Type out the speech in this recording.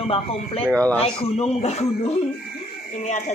Mbak komplit, naik gunung, munggah gunung. Ini ada.